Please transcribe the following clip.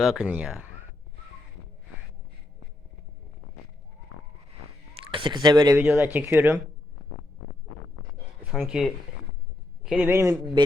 Bakın ya. Kısa kısa böyle videolar çekiyorum. Sanki kedi benim.